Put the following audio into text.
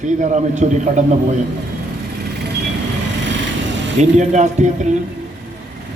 സീതാറാം യെച്ചൂരി കടന്നുപോയത്. ഇന്ത്യൻ രാഷ്ട്രീയത്തിൽ.